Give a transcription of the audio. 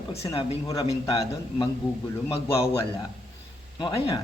Pag sinabing huramentado, manggugulo, magwawala. O ayan.